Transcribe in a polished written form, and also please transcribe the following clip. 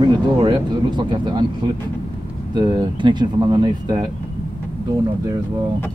Bring the door out because it looks like I have to unclip the connection from underneath that doorknob there as well.